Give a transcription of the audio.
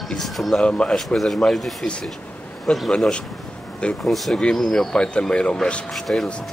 Isso tornava as coisas mais difíceis. Pronto, mas nós conseguimos, meu pai também era um mestre costeiro,